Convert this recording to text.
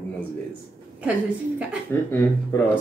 Algumas vezes. Quer justificar? Próximo.